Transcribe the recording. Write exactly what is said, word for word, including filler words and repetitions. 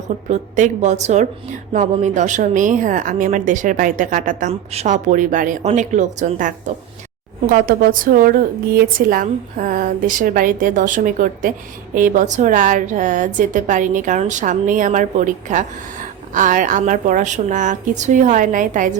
তখন প্রত্যেক বছর নবমী দশমী আমি আমার দেশের বাড়িতে কাটাতাম সপরিবারে, অনেক লোকজন থাকতো। গত বছর গিয়েছিলাম দেশের বাড়িতে দশমী করতে, এই বছর আর যেতে পারিনি, কারণ সামনেই আমার পরীক্ষা আর আমার পড়াশোনা কিছুই হয় নাই, তাই।